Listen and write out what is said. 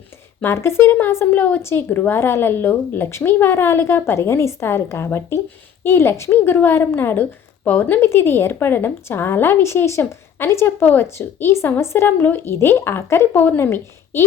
మార్గశిర మాసంలో వచ్చే గురువారాలలో లక్ష్మీవారాలుగా పరిగణిస్తారు కాబట్టి ఈ లక్ష్మీ గురువారం నాడు పౌర్ణమి తిథి ఏర్పడడం చాలా విశేషం అని చెప్పవచ్చు. ఈ సంవత్సరంలో ఇదే ఆఖరి పౌర్ణమి. ఈ